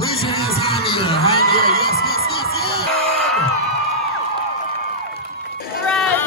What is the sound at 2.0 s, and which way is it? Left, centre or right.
Music, left.